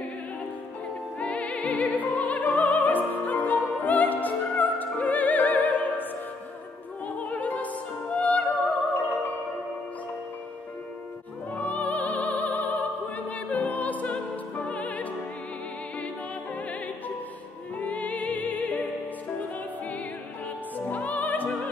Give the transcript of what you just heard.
When May follows and the white-throat bills and all the swallows. Up where my blossomed pear tree in the hedge leans to the field and scatters.